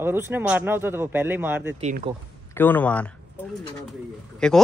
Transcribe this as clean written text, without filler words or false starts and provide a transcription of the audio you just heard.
अगर उसने मारना होता तो वो पहले ही मार देती इनको। क्यों नुमान? एक।